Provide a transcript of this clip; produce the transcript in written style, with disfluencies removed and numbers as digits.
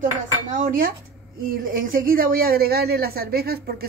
La zanahoria y enseguida voy a agregarle las arvejas porque